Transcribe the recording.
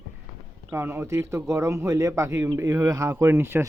কারণ অতিরিক্ত গরম হইলে পাখি এইভাবে হাঁ করে নিঃশ্বাস।